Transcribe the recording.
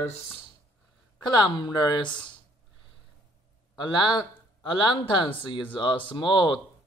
Kilometers. Alantans is a small